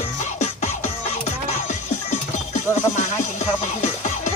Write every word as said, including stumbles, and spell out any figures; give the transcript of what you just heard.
ก็ทำมาหากินครับคุณพี่